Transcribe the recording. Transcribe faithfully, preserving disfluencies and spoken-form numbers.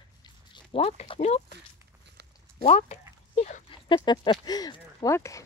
Walk. No. Walk. Yeah. Walk.